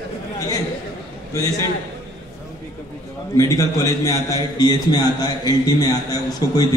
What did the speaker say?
ठीक है, तो जैसे मेडिकल कॉलेज में आता है, डीएच में आता है, एलटी में आता है, उसको कोई।